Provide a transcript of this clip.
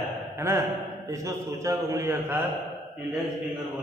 है ना। इसको सूचक उंगली अर्थात इंडेक्स फिंगर।